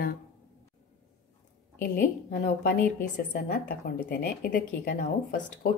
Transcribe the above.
ಇಲ್ಲಿ ನಾನು ಪನ್ನೀರ್ ಪೀಸಸನ್ನು ತಗೊಂಡಿದ್ದೇನೆ. ಇದಕ್ಕೀಗ ನಾವು ಫಸ್ಟ್.